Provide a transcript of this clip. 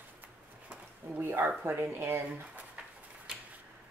We are putting in